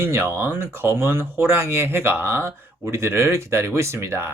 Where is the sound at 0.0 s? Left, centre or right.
Right.